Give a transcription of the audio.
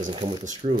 Doesn't come with a screw.